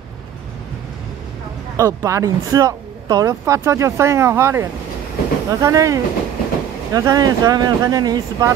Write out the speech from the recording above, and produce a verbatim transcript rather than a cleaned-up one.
二八零四哦，到了发车就三号花莲，两三千两三千十二没有三千零一十八。